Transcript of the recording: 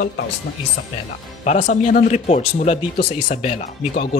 Taos ng Isabela. Para sa Amianan Reports mula dito sa Isabela, Miko.